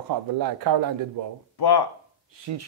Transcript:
I can't even lie. Caroline did well. But she.